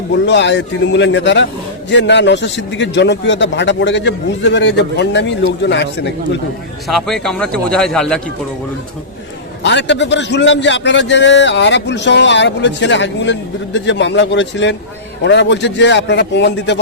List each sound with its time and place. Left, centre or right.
0.3 s a man's voice: left
6.8 s a man's voice: centre
9.6 s a man's voice: left